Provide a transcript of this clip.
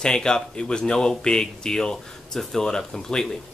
Tank up. It was no big deal to fill it up completely.